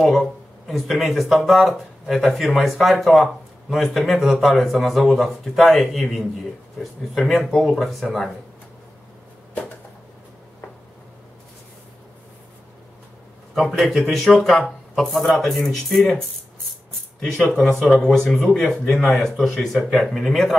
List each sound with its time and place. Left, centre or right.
0.0 s speech: centre
13.6 s speech: centre
17.2 s speech: centre